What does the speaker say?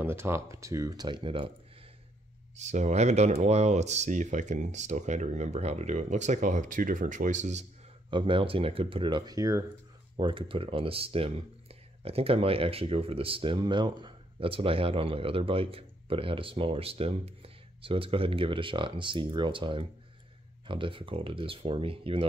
On the top to tighten it up. So I haven't done it in a while. Let's see if I can still kind of remember how to do it. Looks like I'll have two different choices of mounting. I could put it up here, or I could put it on the stem. I think I might actually go for the stem mount. That's what I had on my other bike, but it had a smaller stem. So let's go ahead and give it a shot and see real time how difficult it is for me, even though